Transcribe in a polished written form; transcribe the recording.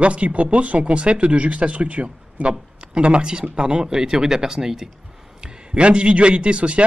Lorsqu'il propose son concept de juxtastructure dans Marxisme et théorie de la personnalité. L'individualité sociale